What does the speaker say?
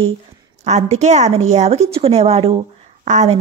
అందుకే ఆమెను ఏవగించుకునేవాడు. ఆమె.